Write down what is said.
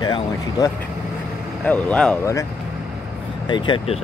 Down when she left. That was loud, wasn't it? Hey, check this.